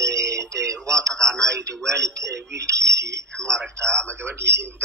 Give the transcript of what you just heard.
De waa taqaanaayo, de waalid wiilkiisii maaragta ama gabadhiisii.